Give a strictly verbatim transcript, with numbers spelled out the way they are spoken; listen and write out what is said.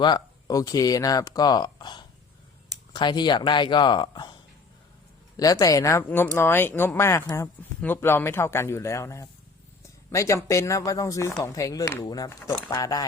ว่าโอเคนะครับ ก็ ใครที่อยากได้ก็ แล้วแต่นะครับ งบน้อย งบมากนะครับ งบเราไม่เท่ากันอยู่แล้วนะครับ ไม่จำเป็นนะว่าต้องซื้อของแพงเลิศหรูนะครับ ตกปลาได้